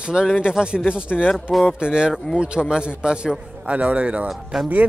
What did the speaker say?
Razonablemente fácil de sostener, puedo obtener mucho más espacio a la hora de grabar. También